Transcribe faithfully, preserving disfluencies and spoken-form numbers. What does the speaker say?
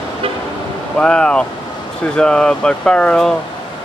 Wow. This is uh, by Pharrell.